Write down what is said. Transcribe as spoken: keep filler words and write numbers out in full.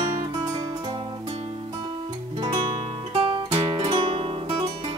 (no speech)